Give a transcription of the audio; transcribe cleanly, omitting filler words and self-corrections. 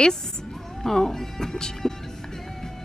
Oh.